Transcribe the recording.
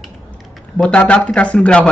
Botar a data que está sendo gravado.